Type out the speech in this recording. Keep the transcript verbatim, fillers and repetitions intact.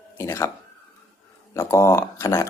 นี่นะครับ แล้วก็ขนาด